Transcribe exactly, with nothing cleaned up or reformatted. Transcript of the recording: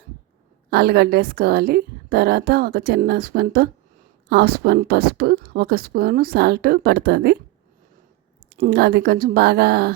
ఆలుగడ్డ వేసుకోవాలి. తర్వాత ఒక చిన్న స్పూన్తో హాఫ్ స్పూన్ పసుపు, ఒక స్పూను సాల్ట్ పడుతుంది. ఇంకా అది కొంచెం బాగా.